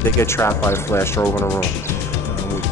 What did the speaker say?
They get trapped by a flash, they're over in a room. We